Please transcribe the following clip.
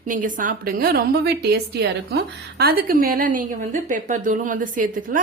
நீங்க சாப்பிடுங்க, ரொம்பவே டேஸ்டியா இருக்கும். அதுக்கு மேல நீங்க வந்து பெப்பர் தூளும் வந்து சேர்த்துக்கலாம்.